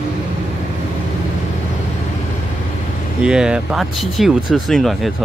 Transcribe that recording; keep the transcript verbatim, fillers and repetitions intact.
耶，八七七五次试运转列车。